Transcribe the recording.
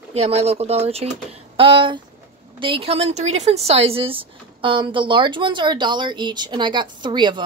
Yeah, my local Dollar Tree. They come in three different sizes. The large ones are $1 each, and I got three of them.